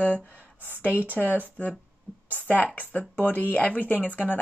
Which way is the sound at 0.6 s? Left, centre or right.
Right.